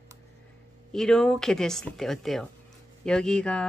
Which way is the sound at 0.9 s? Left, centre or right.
Centre.